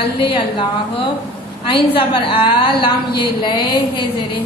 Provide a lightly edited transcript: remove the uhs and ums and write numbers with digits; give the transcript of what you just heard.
अल्लाह, ऐन ज़बर अ, लाम ये ले, हे ज़ेर।